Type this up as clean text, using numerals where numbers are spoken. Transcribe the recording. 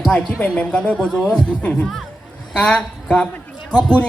ถ่ายคลิปไอ้แหม่มกันด้วยโบซู ครับ ครับ ขอบคุณ.